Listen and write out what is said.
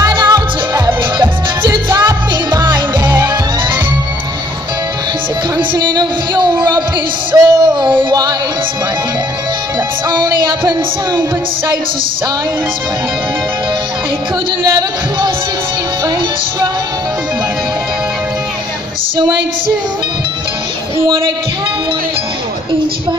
Out to every curse to top me my head. The continent of Europe is so wide, my head. Not only up and down, but side to side, my head. I could never cross it if I tried, my head. So I do what I can, inch by